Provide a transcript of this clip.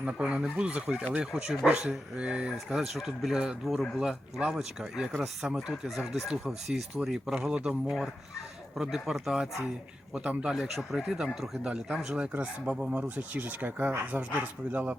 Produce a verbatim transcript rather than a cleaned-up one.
Напевно, не буду заходити, але я хочу більше е, сказати, що тут біля двору була лавочка, і якраз саме тут я завжди слухав всі історії про голодомор, про депортації. Бо там далі, якщо пройти там трохи далі, там жила якраз баба Маруся Чижечка, яка завжди розповідала.